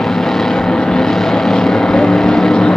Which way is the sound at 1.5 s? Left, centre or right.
Centre.